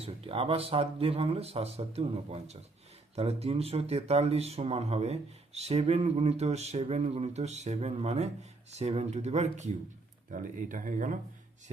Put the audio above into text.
আবার 7 দিয়ে ভাঙলে 7 7 49। তাহলে 343 সমান হবে 7 গুণিত 7 গুণিত 7, মানে 7 to the power cube. তাহলে এইটা হয়ে গেল।